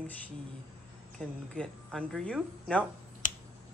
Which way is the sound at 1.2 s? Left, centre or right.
Centre.